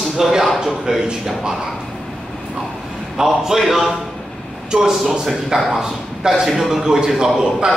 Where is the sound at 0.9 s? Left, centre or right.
Centre.